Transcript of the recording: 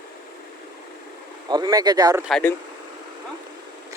อ๋อพี่แม็กแกจะเอารถไถดึง